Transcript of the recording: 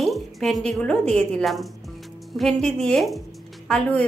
ভেন্ডিগুলো দিয়ে দিলাম। ভেন্ডি দিয়ে আলু।